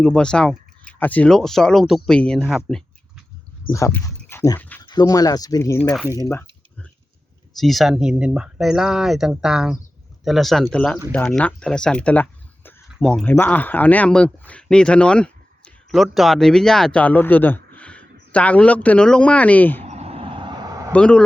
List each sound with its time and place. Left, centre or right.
0.0 s speech: centre
3.7 s speech: centre
5.9 s speech: centre
6.1 s speech: centre
7.5 s speech: centre
19.8 s vehicle: right
20.9 s speech: centre